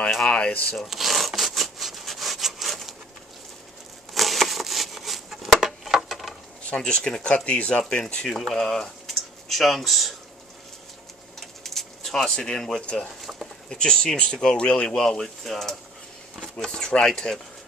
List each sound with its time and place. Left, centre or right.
0.2 s speech: left
0.7 s wood: centre
4.1 s a sound: centre
6.8 s speech: centre
7.2 s speech: left
7.9 s speech: left
8.4 s speech: centre
11.3 s a sound: centre
12.5 s speech: centre
13.7 s speech: centre